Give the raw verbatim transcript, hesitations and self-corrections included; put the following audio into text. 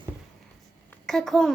Kakao.